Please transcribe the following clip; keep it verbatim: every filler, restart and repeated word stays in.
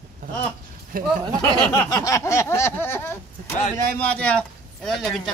Oh. Oh, Bilangin mo ate ha. Ilan, labintatlo.